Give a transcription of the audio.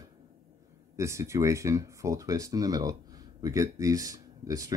This situation, full twist in the middle. We get the string.